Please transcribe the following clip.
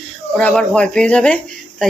ওরা আবার ভয় পেয়ে যাবে, তাই।